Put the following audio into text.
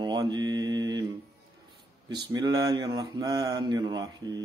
Rajim. Bismillahirrahmanirrahim.